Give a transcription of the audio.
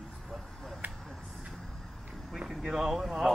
But whatever. We can get all.